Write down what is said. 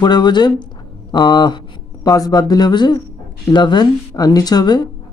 উপরে হবে যে 5 বাদ দিলে হবে যে 11, আর নিচে হবে।